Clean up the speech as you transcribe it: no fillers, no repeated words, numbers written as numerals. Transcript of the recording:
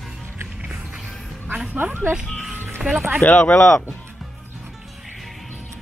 Panas banget, Mas. Belok aja. Belok, belok.